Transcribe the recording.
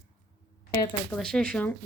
Evet arkadaşlar, şu an.